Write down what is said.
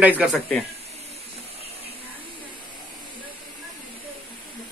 कर सकते हैं।